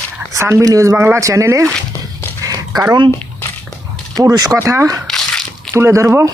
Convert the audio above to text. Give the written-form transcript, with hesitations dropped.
Sanvi news Bangla চ্যানেলে, কারণ পুরুষ কথা তুলে ধরবো।